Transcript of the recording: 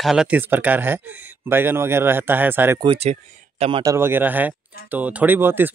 हालत इस प्रकार है, बैगन वगैरह रहता है, सारे कुछ टमाटर वगैरह है, तो थोड़ी बहुत इस।